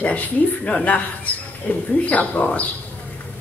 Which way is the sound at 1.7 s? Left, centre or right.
Left.